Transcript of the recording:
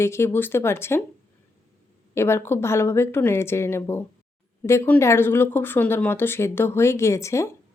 দেখেই বুঝতে পারছেন। এবার খুব ভালোভাবে একটু নেড়ে চেড়ে নেব। দেখুন ঢ্যাঁড়সগুলো খুব সুন্দর মতো সেদ্ধ হয়ে গিয়েছে।